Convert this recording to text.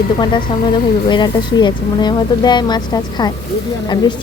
দোকানটার সামনে দেখো বেড়ালটা শুয়ে আছে, মনে হয় হয়তো দেয় মাছ টাছ খায়। আর বেশ।